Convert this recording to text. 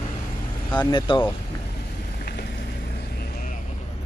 Hanne to.